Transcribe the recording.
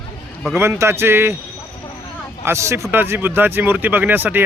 भगवंताची 80 फुटाची बुद्धाची मूर्ती बघण्यासाठी.